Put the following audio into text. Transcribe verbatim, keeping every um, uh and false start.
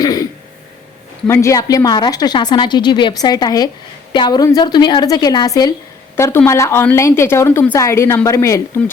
म्हणजे आपले महाराष्ट्र शासनाची जी वेबसाईट आहे, त्यावरून जर तुम्ही अर्ज केला असेल तर तुम्हाला ऑनलाईन त्याच्यावरून तुमचा I D number मिळेल. तुमच्या.